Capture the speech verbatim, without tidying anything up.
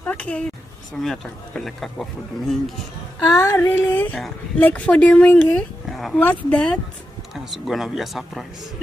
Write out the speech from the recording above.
Okay. So mimi nataka kupeleka kwa food mingi. Ah, really? Yeah. Like for the mingi? Yeah. What's that? It's gonna be a surprise.